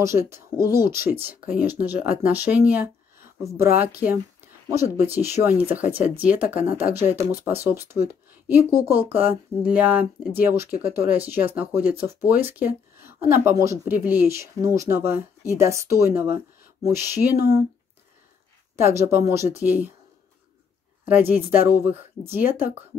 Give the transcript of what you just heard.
Может улучшить, конечно же, отношения в браке. Может быть, еще они захотят деток, она также этому способствует. И куколка для девушки, которая сейчас находится в поиске, она поможет привлечь нужного и достойного мужчину. Также поможет ей родить здоровых деток.